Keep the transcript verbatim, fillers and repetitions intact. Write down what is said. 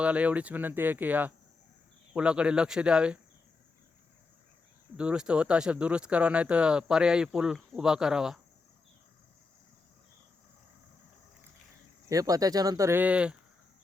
एवढीच विनंती आहे की या पुलाकडे लक्ष द्यावे. दुरुस्त होत असेल दुरुस्त करावा, नाही तर पर्यायी पूल उभा करावा. हे पा त्याच्यानंतर हे.